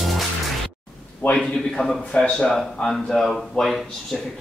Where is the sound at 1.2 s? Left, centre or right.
Left.